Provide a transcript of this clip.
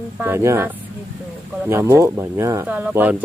Banyak. Panas gitu. Kalau nyamuk banyak. Pohon.